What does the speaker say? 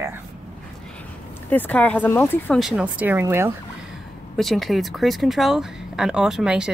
This car has a multifunctional steering wheel, which includes cruise control and automated.